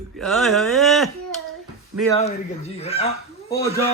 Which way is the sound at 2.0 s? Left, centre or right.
Centre.